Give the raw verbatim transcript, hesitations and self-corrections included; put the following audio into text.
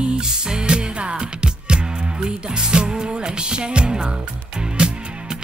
Sera, qui da sola e scema.